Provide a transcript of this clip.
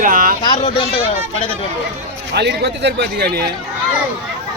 Tar road అంటే పడేటటువంటి. వాళ్ళు ఇటుకు వస్తే సరిపోద్ది కానీ.